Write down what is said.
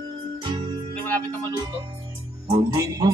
Hindi malapit na maluto. Muling.